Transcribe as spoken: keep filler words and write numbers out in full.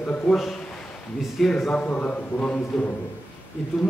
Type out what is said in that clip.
Також в міських закладах охорони здоров'я. І тому